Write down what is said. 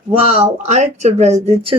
Wow, আরেকটা dress দিচ্ছে।